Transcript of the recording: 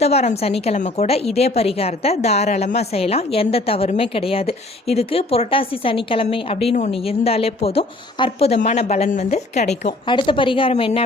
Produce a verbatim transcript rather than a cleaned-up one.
வாரம் சனிக்கிழமை கூட இதே பரிகாரத்தை தாராளமாக செய்யலாம், எந்த தவறுமே கிடையாது. இதுக்கு புரட்டாசி சனிக்கிழமை அப்படின்னு ஒன்று இருந்தாலே போதும், அற்புதமான பலன் வந்து கிடைக்கும். அடுத்த பரிகாரம் என்ன?